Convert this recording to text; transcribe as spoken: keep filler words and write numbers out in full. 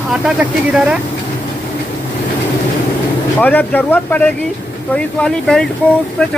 आटा चक्की किधर है, और जब जरूरत पड़ेगी तो इस वाली बेल्ट को उस पर।